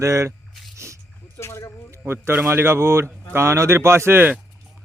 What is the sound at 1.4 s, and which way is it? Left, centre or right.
Speech, left.